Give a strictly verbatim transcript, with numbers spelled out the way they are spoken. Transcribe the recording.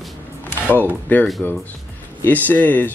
Oh, there it goes. It says